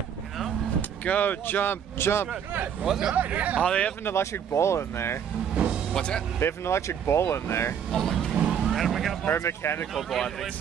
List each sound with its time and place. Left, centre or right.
0.7 s speech: left
2.8 s speech: centre
3.2 s speech: right
3.6 s speech: left
4.0 s speech: left
5.5 s speech: right
5.9 s speech: centre
6.4 s speech: left
7.9 s speech: centre
8.5 s vehicle: centre
9.3 s speech: left
9.9 s speech: centre